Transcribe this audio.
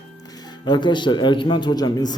Arkadaşlar, Ercüment Hocam.